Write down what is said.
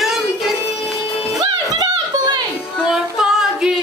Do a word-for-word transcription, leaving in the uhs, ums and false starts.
Play Monopoly! More foggy.